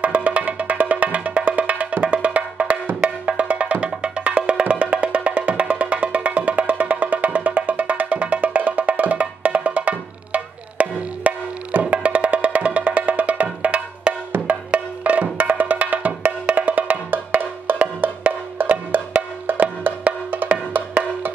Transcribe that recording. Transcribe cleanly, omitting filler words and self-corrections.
(no speech)